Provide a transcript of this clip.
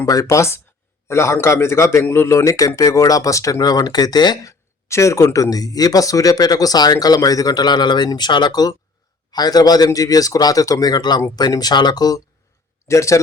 Bypass, Yelahanka మీదుగా బెంగళూరులోని Kempegowda bus terminal 1కి అయితే చేరుకుంటుంది. ఈ బస్ సూర్యాపేటకు సాయంకాలం 5 గంటల 40 నిమిషాలకు, హైదరాబాద్ ఎంజీబీఎస్కు రాత్రి 9 గంటల 30 నిమిషాలకు, జడ్చర్ల.